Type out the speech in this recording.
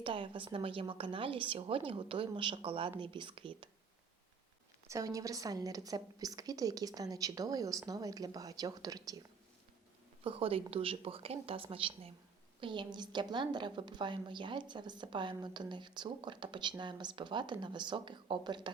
Вітаю вас на моєму каналі. Сьогодні готуємо шоколадний бісквіт. Це універсальний рецепт бісквіту, який стане чудовою основою для багатьох тортів. Виходить дуже пухким та смачним. У ємність для блендера вибиваємо яйця, висипаємо до них цукор та починаємо збивати на високих обертах.